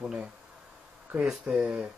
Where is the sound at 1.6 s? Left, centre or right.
Right.